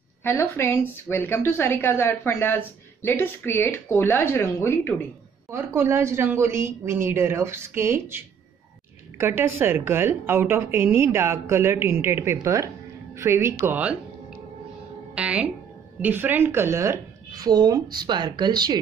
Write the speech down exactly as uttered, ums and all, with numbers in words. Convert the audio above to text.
Hello friends, welcome to Sarika's Art Fundas. Let us create collage rangoli today. For collage rangoli, we need a rough sketch. Cut a circle out of any dark color tinted paper, Fevicol and different color foam sparkle sheet.